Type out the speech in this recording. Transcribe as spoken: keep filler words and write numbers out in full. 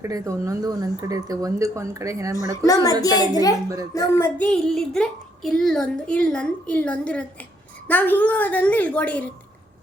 ಕಡೆ ಇರುತ್ತೆ, ಒಂದೊಂದು ಒಂದೊಂದು ಕಡೆ ಇರುತ್ತೆ. ಒಂದಕ್ಕೆ ಒಂದು ಕಡೆ ಏನಾರು ಮಾಡಕ್ಕೆ ನಾವು ಮಧ್ಯೆ ಇದ್ರೆ, ಬರುತ್ತೆ. ನಾವು ಮಧ್ಯೆ ಇಲ್ಲಿದ್ರೆ ಇಲ್ಲೊಂದು, ಇಲ್ಲೊಂದು, ಇಲ್ಲೊಂದು ಇರುತ್ತೆ. ನಾವು ಹಿಂಗೆ ಹೋದಂದ್ರೆ ಇಲ್ಲಿ ಗೋಡೆ ಇರುತ್ತೆ.